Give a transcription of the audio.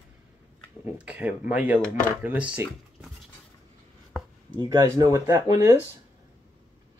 Okay, my yellow marker. Let's see. You guys know what that one is?